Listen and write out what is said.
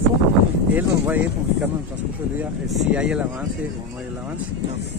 Él nos va a ir comunicando en el transcurso del día si hay el avance o no hay el avance.